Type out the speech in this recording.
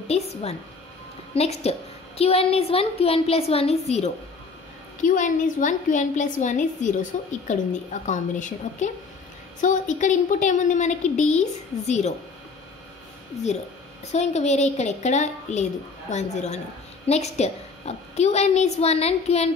Is 1. Next Qn is 1, Qn plus 1 is 0. Qn is 1, Qn plus 1 is 0. So ఇక్కడ ఉంది ఆ combination. Okay, so ఇక్కడ input ఏముంది మనకి? D is 0 0. So ఇంకా వేరే ఇక్కడ ఎక్కడ లేదు 1 0 అని. Next Qn is 1 and Qn.